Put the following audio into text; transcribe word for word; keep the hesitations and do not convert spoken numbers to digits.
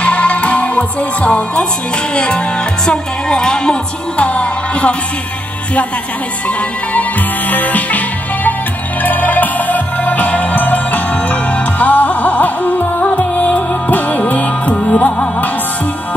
我这一首歌曲是送给我母亲的一封信，希望大家会喜欢。离れて暮らして。